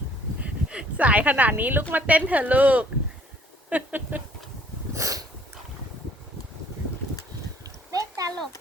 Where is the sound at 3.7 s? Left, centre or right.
Right.